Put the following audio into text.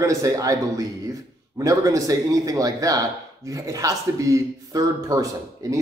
Going to say, I believe. We're never going to say anything like that. It has to be third person. It needs